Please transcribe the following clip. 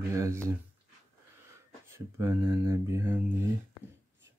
Azim. Subhanallah bihamdihi.